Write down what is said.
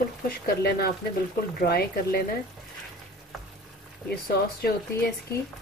खुश्क कर लेना आपने, बिल्कुल ड्राई कर लेना है। ये सॉस जो होती है इसकी।